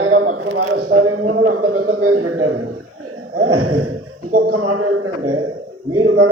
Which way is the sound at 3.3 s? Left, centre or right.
Right.